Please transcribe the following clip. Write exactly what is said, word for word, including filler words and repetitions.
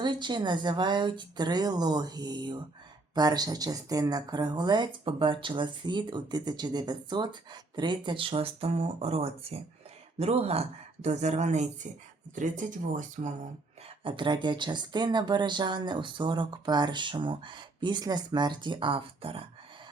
Зазвичай називають трилогією. Перша частина «Кригулець» побачила світ у тисяча дев'ятсот тридцять шостому році, друга «До Зарваниці» у тридцять восьмому, а третя частина «Бережани» у сорок першому, після смерті автора.